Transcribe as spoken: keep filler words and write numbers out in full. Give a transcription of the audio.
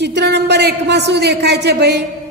ચિત્ર નંબર એકમાં શું દેખાય છે ભાઈ?